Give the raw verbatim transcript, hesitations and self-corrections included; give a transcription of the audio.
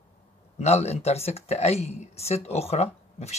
Null intersect اي set أخرى، مفيش.